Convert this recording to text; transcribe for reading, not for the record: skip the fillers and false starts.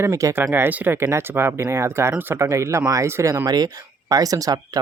அபிராமி கேட்குறாங்க, ஐஸ்வர்யாவுக்கு என்னாச்சுப்பா அப்படின்னு. அதுக்கு அருண் சொல்கிறாங்க, இல்லைம்மா ஐஸ்வர்யா அந்த மாதிரி பாய்சன் சாப்பிட்டா.